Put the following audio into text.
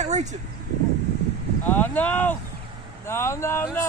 Reach it. Oh, no! No, no, no!